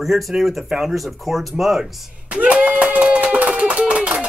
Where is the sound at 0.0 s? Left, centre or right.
Centre.